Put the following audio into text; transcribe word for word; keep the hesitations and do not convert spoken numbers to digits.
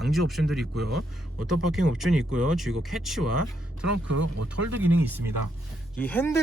방지 옵션들이 있고요. Auto parking 옵션이 있고요. 그리고 catch와 트렁크 auto hold 기능이 있습니다. 이 핸들.